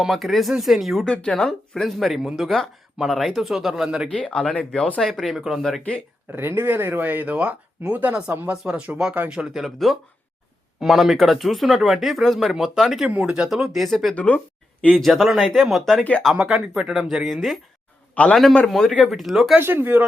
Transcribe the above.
మా creations in YouTube channel. Friends, మరి ముందుగా మన రైతు సోదరులందరికీ అలానే వ్యవసాయ ప్రేమికులందరికీ 2025వ నూతన సంవత్సర శుభాకాంక్షలు తెలుపుతూ మనం ఇక్కడ చూస్తున్నటువంటి ఫ్రెండ్స్, మరి మొత్తానికి మూడు జతలు దేశపెద్దులు. ఈ జతలను అయితే మొత్తానికి అమ్మకానికి పెట్టడం జరిగింది. అలానే మరి మొదటిగా వీటి లొకేషన్ వివరాలు.